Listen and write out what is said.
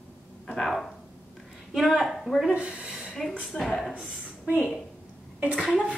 About. You know what? We're gonna fix this. Wait, it's kind of